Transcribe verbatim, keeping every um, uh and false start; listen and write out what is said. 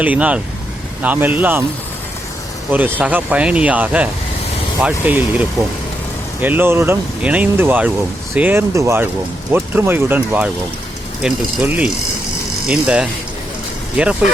நாமெல்லாம் ஒரு சக பயணியாக வாழ்க்கையில் இருப்போம். எல்லோருடன் இணைந்து வாழ்வோம், சேர்ந்து வாழ்வோம், ஒற்றுமையுடன் வாழ்வோம் என்று சொல்லி இந்த இறப்பை.